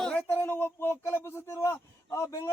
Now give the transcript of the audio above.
ರೈತರನ್ನು ಒಕ್ಕಲೆಬ್ಬಿಸುತ್ತಿರುವ ಬೆಂಗಳೂರು.